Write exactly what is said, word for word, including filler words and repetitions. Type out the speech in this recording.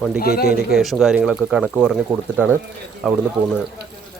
വണ്ടി കയറ്റി അതിന്റെ ക്യാഷും കാര്യങ്ങളൊക്കെ കണക്ക് പറഞ്ഞ് കൊടുത്തിട്ടാണ് അവിടുന്ന് പോകുന്നത്.